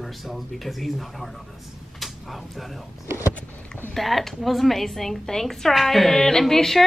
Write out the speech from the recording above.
Ourselves because he's not hard on us. I hope that helps. That was amazing. Thanks, Ryan. And be sure